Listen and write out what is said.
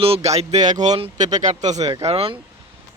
লোক গাইড দিয়ে এখন পেঁপে কাটতেছে, কারণ।